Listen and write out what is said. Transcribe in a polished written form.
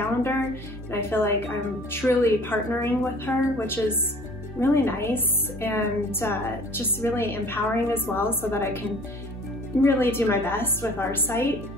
Calendar, and I feel like I'm truly partnering with her, which is really nice and just really empowering as well, so that I can really do my best with our site.